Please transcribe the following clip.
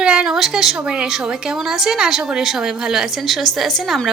নমস্কার সবাই, সবাই কেমন আছেন? আশা করি সবাই ভালো আছেন, সুস্থ আছেন। আমরা।